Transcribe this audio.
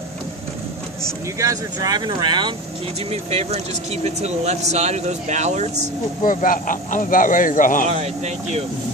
When you guys are driving around, can you do me a favor and just keep it to the left side of those bollards? I'm about ready to go home. All right, thank you.